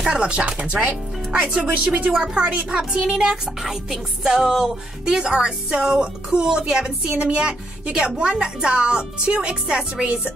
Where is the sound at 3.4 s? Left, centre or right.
Centre.